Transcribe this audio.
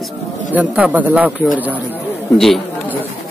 जनता बदलाव की ओर जा रही है। जी।